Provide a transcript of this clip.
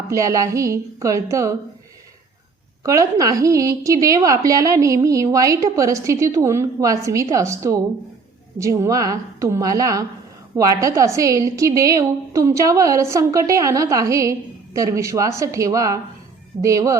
आपल्यालाही कळत नाही की देव आपल्याला नेहमी वाईट परिस्थितीतून वाचवीत असतो. जेव्हा तुम्हाला वाटत असेल की देव तुमच्यावर संकटे आणत आहे, तर विश्वास ठेवा, देव.